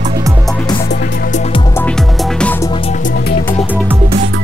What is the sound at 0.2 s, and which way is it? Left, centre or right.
Music, centre.